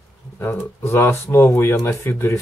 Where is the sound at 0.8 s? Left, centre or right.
Left.